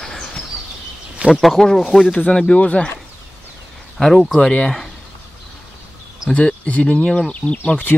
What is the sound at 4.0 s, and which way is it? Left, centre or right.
Speech, centre.